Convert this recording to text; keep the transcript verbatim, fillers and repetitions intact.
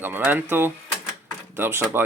Momentu do przeboju.